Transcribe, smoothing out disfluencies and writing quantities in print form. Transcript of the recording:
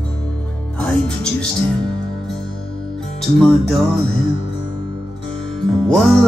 I introduced him to my darling, and while